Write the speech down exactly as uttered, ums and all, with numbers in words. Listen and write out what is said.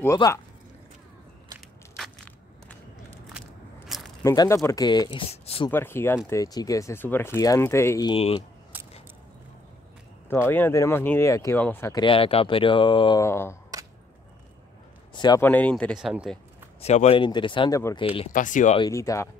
¡Opa! Me encanta porque es súper gigante, chiques, es súper gigante y todavía no tenemos ni idea qué vamos a crear acá, pero se va a poner interesante. Se va a poner interesante porque el espacio habilita.